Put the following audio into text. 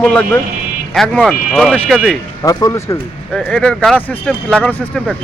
মন লাগবে। এক মণ 40 কেজি। হ্যাঁ, 40 কেজি। এটার গাড়া সিস্টেম, লাগানোর সিস্টেমটা কি?